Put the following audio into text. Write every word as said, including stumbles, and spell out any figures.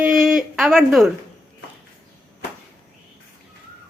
আবার দৌড়।